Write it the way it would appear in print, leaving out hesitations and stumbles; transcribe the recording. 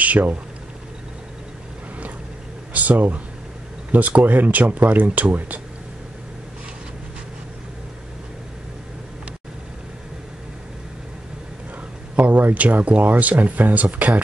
Show. So, let's go ahead and jump right into it. Alright, Jaguars and fans of cat